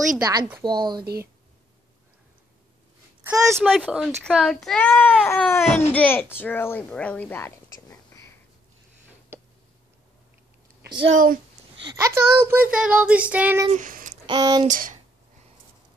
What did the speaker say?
Really bad quality. 'Cause my phone's cracked and it's really, really bad internet. So, that's a little place that I'll be staying in. And